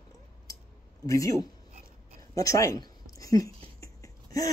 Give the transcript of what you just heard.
Review. Not trying.